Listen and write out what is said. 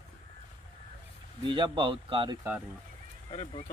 बीजा बहुत कारी कारी। अरे बहुत।